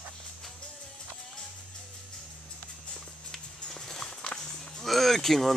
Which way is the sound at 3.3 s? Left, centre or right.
Centre.